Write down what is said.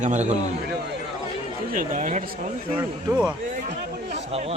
Camera করলি।